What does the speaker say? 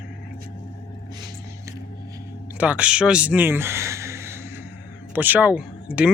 Так, що з ним? Почав димити.